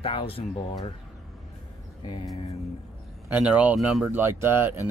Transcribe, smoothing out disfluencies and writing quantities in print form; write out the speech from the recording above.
1,000 bar, and they're all numbered like that, and